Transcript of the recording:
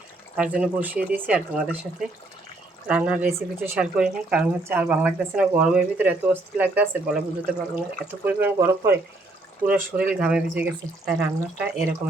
তার জন্য বসিয়ে দিয়েছি। আর তোমাদের সাথে রান্নার রেসিপিটা শেয়ার করে নিই, কারণ হচ্ছে আর ভালো লাগতেছে না, গরমের ভিতরে এত অস্থির লাগতেছে বলে বুঝতে পারবো না। এত পরিমাণ গরম পড়ে পুরো শরীর ঘামে ভিজে গেছে, তাই রান্নাটা এরকম।